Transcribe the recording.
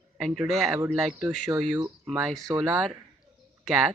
And today I would like to show you my solar cap.